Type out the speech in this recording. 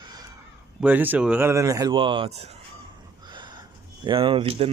ويا شو أسوي غير ذني حلوات، يعني أنا ذي.